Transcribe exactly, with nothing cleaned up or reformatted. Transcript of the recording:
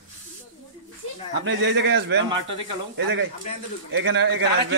আপনি যে জায়গায় আসবেন, মাঠটা দেখে এই জায়গায়, এখানে এখানে আসবেন।